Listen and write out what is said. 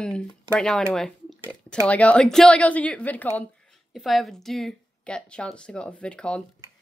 Right now anyway, till I go to VidCon, if I ever do get a chance to go to VidCon.